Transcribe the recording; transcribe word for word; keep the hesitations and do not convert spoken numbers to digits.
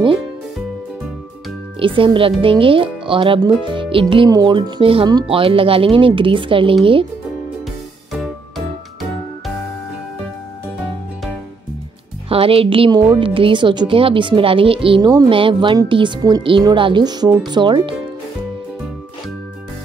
में। इसे हम रख देंगे और अब इडली मोल्ड में हम ऑयल लगा लेंगे, नहीं ग्रीस कर लेंगे। हमारे इडली मोल्ड ग्रीस हो चुके हैं। अब इसमें डालेंगे इनो। मैं वन टीस्पून इनो डाली हूँ, फ्रूट सॉल्ट।